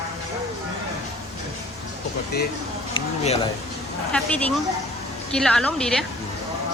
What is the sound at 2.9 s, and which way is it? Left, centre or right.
Speech, centre.